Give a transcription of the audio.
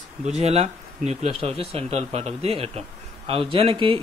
ବୁଝି ହେଲା? ନ୍ୟୁକ୍ଲିୟସଟା ହଉଛେ central part of the atom. ଆଉ ଯେନ୍ କି।